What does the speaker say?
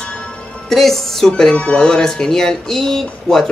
3 super incubadoras, genial. Y 4.